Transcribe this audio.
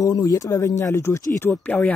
የሆኑ የጥበበኛ ልጆች ኢትዮጵያውያን።